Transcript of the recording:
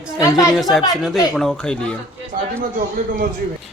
Engineer સાહેબ નથી, પણ હવે ખાઈ લઈએ. પાર્ટીમાં ચોકલેટો મળશે.